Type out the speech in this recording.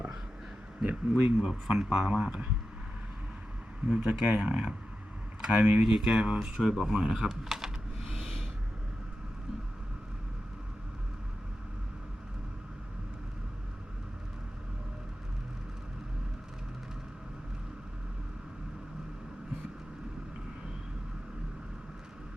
เน็ตวิ่งแบบฟันปลามากเลย ไม่รู้จะแก้ยังไงครับ ใครมีวิธีแก้ก็ช่วยบอกหน่อยนะครับ